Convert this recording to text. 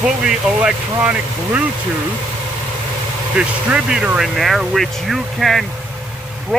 Fully electronic Bluetooth distributor in there, which you can